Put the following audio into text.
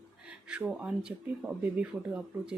Show అని చెప్పి baby photo upload.